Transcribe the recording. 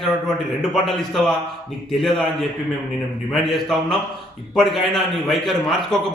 రెండు పంటలు ఇస్తావా, నీకు తెలియదా అని చెప్పి మేము నిన్ను డిమాండ్ చేస్తూ ఉన్నాం. ఇప్పటికైనా నీ వైఖరి మార్చుకోక.